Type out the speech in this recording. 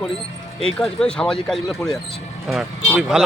করি, এই কাজ করে সামাজিক কাজগুলো করে যাচ্ছি। হ্যাঁ, খুবই ভালো।